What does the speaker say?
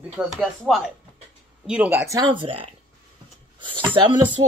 Because guess what? You don't got time for that. Seven of Swords.